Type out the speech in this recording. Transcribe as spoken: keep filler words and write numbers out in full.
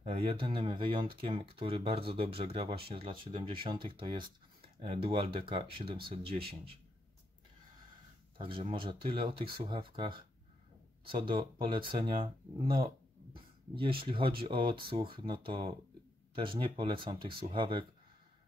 Jedynym wyjątkiem, który bardzo dobrze gra właśnie z lat siedemdziesiątych, to jest Dual D K siedemset dziesięć. Także może tyle o tych słuchawkach. Co do polecenia, no jeśli chodzi o odsłuch, no to też nie polecam tych słuchawek.